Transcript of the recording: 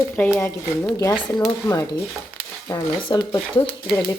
Fry ಆಗಿದ್ದನ್ನು ಗ್ಯಾಸನ್ನು of ಮಾಡಿ ನಾನು ಸ್ವಲ್ಪ ಹೊತ್ತು ಇದರಲ್ಲಿ.